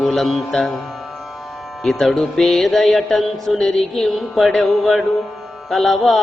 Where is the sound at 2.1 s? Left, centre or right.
Centre.